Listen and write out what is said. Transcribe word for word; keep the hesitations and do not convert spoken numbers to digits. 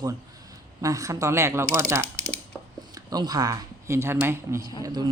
คน มาขั้นตอนแรกเราก็จะ ต้องผ่าเห็นชัดไหมนี่ตรง